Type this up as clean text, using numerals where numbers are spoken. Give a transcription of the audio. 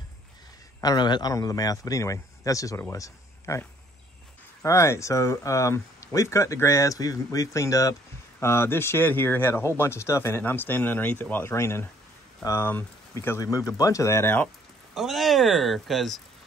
I don't know the math, but anyway, that's just what it was. All right. All right, so we've cut the grass, we've cleaned up. This shed here had a whole bunch of stuff in it, and I'm standing underneath it while it's raining, because we moved a bunch of that out over there, because